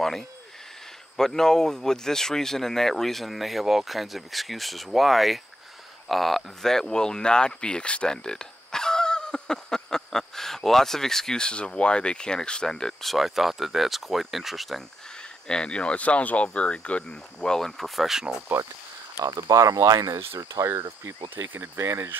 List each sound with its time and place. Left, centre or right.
0.0 s speech: centre
15.4 s speech: centre
19.3 s speech: right